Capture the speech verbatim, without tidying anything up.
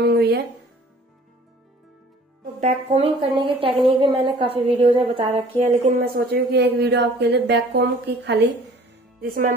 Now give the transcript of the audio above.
हुई है। तो बैक कॉमिंग करने की टेक्निक भी मैंने काफ़ी वीडियोज में बता रखी है, लेकिन मैं सोच रही हूँ कि एक वीडियो आपके लिए बैक कॉम की खाली, जिसमें।